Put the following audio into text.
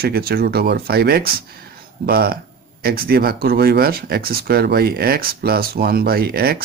সেক্ষেত্রে root over 5x বা x দিয়ে ভাগ করবো এবার, x square by x plus 1 by x।